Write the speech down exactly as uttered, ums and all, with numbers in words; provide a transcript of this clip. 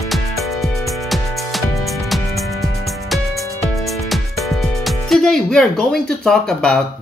Today we are going to talk about